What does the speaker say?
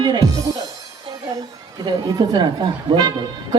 मंदिर आहे. इथं कुठं? इथंच राहता. बरं बरं.